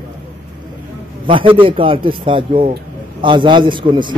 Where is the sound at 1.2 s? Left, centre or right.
Centre.